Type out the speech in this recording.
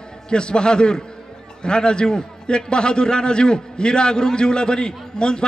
केशबहादुर राणाज्यू, एकबहादुर राणाज्यू, हिरा गुरुङज्यूलाई पनि मञ्चमा।